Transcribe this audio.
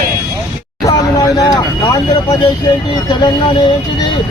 నాయన ఆంధ్రప్రదేశ్ ఏంటి, తెలంగాణ ఏంటిది?